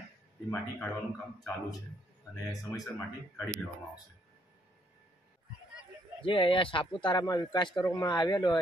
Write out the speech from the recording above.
એ માટી કાઢવાનું કામ ચાલુ છે અને સમયસર માટી કાઢી લેવામાં આવશે. જે અહીંયા સાપુતારામાં વિકાસ કરવામાં આવેલો.